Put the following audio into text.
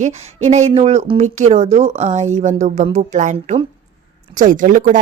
ಇನ್ನು ಮಿಕ್ಕಿರೋದು ಈ ಒಂದು ಬಂಬು ಪ್ಲ್ಯಾಂಟು. ಸೊ ಇದರಲ್ಲೂ ಕೂಡ.